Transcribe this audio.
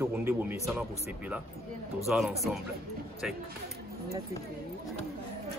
Nde bomesana kosepela, toza ensemble. Check.